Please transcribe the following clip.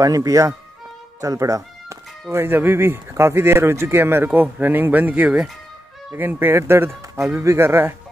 पानी पिया, चल पड़ा। तो गाइस अभी भी काफ़ी देर हो चुकी है मेरे को रनिंग बंद किए हुए, लेकिन पेट दर्द अभी भी कर रहा है।